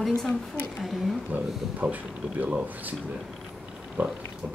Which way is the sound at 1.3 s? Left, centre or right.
Right.